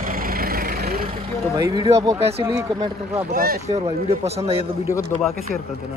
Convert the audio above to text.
तो भाई वीडियो आपको कैसी लगी कमेंट करके आप बता सकते हो, और भाई वीडियो पसंद आई है तो वीडियो को दबा के शेयर कर देना।